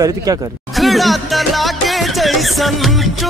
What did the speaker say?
करी तो क्या करी? खड़ा तलाके जैसन।